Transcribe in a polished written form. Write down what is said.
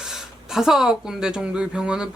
5군데 정도의 병원을.